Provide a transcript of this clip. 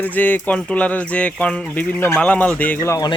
যে কন্ট্রোলারের যে বিভিন্ন মালামাল দিয়ে এগুলো অনেক।